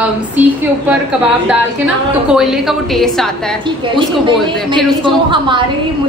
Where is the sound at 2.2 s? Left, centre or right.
Centre.